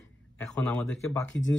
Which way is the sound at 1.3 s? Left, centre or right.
Left.